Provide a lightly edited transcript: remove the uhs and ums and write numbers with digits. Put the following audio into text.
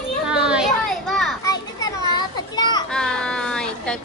はい。はい、出たのはこちら。はーい。